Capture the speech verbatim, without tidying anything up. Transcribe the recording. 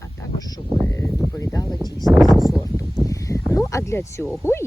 А також щоб відповідала дійсності сорту. Ну, а для цього